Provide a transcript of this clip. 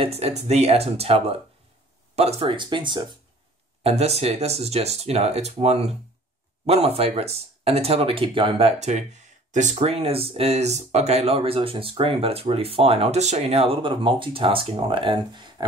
It's the Atom tablet, but it's very expensive. And this here, this is just, you know, it's one of my favorites, and the tablet I keep going back to. The screen is okay, low resolution screen, but it's really fine. I'll just show you now a little bit of multitasking on it and